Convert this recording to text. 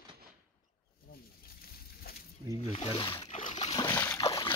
Iyo, jalan.